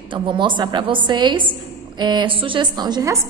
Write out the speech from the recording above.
Então, vou mostrar para vocês sugestões de resposta.